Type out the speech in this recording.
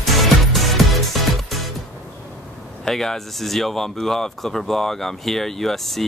Hey guys, this is Jovan Buha of Clipper Blog. I'm here at USC